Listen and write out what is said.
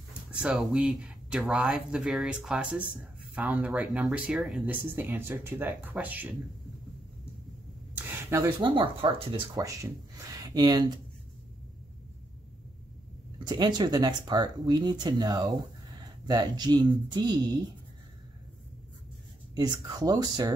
So we derived the various classes, found the right numbers here, and this is the answer to that question. Now there's one more part to this question, and to answer the next part, we need to know that gene D is closer.